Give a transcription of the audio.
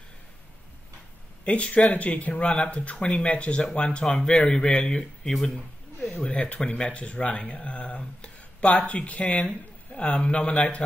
Each strategy can run up to 20 matches at one time. Very rarely you would have 20 matches running. But you can nominate to